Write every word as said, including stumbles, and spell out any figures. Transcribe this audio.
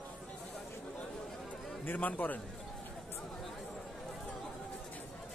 নির্মাণ করেন।